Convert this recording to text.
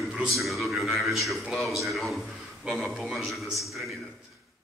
Prusina dobio najveći aplauz jer on vama pomaže da se trenirate.